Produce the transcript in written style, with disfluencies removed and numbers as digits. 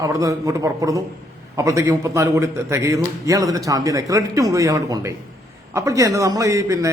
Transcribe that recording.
അവിടുന്ന് ഇങ്ങോട്ട് പുറപ്പെടുന്നു. അപ്പോഴത്തേക്ക് 34 കോടി തികയുന്നു. ഇയാൾ ഇതിന്റെ ചാമ്പ്യനായി. ക്രെഡിറ്റ് മുഴുവൻ ഇയാളോട് കൊണ്ടുപോയി. അപ്പോഴേക്ക് തന്നെ നമ്മളെ ഈ പിന്നെ